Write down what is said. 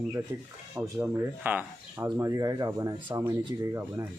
Homeopathic औषधामुळे आज माझी गाय गाभण आहे. 6 महिन्याची गाय गाभण आहे.